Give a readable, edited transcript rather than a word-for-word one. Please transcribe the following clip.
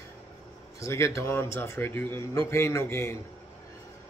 Because I get DOMS after I do them. No pain, no gain.